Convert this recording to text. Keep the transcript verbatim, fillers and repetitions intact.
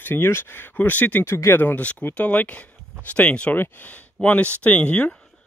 Years, who are sitting together on the scooter, like staying, sorry. One is staying here.